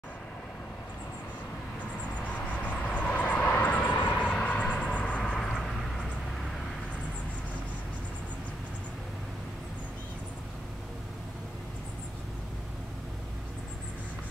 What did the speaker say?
(no speech)